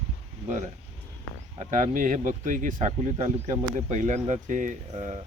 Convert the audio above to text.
बरं, आता आम्ही हे बघतोय की साकोली तालुक्यामध्ये पहिल्यांदाच हे.